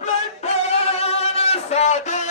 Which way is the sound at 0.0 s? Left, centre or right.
Centre.